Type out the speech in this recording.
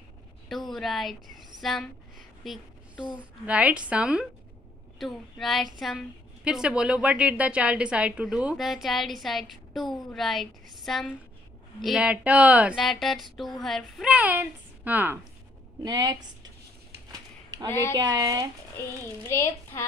To write some to Write some. To write some. फिर से बोलो, what did the child decide to do? The child decided to write some letters. Letters to her friends. हाँ, next. अब ये क्या है? Brave था।